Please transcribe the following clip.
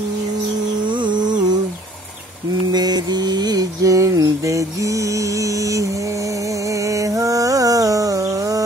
मेरी जिंदगी है हो।